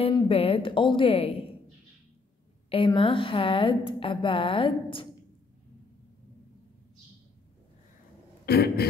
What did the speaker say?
In bed all day. Emma had a bad.